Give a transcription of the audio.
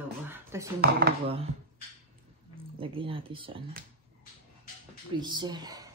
Tapos yung dalawa, lagay natin sa ano, freezer.